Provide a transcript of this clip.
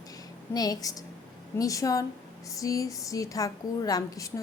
Next, mission Shri Shri Thakur Ramakrishna.